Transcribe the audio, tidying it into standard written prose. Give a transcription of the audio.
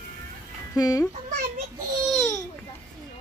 Hmm? My Mickey.